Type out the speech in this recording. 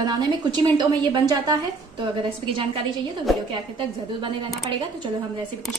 बनाने में कुछ ही मिनटों में ये बन जाता है। तो अगर रेसिपी की जानकारी चाहिए तो वीडियो के आखिर तक जरूर बने रहना पड़ेगा। तो चलो हम रेसिपी की।